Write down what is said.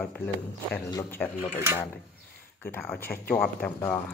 ឲ្យភ្លើងឆេះលុតឆេះលុតឲ្យបានទេ គឺថាឲ្យឆេះជាប់តែម្ដង។